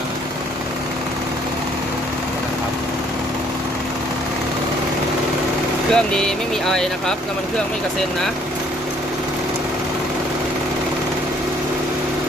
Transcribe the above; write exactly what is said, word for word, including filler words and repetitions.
นะครับ เครื่องดีไม่มีไอนะครับน้ำมันเครื่องไม่กระเซ็นนะ